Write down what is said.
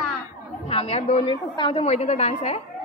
थांब यार, 2 मिनिट, फक्त आमच्या मैत्रिणीचा डान्स आहे.